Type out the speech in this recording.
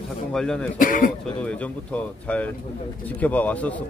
사건 관련해서 저도 예전부터 잘 지켜봐 왔었고.